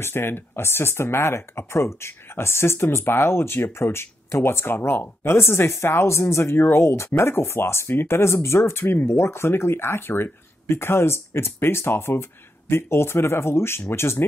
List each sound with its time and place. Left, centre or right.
0.0 s speech: left